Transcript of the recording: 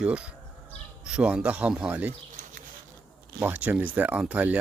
Şu anda ham hali. Bahçemizde Antalya.